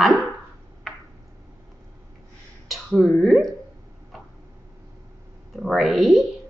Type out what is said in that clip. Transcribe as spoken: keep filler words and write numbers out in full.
One, two, three,